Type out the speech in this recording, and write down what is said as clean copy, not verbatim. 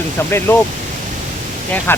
สำเร็จรูป เนี่ยค่ะ